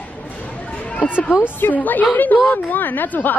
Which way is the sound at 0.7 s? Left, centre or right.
Left.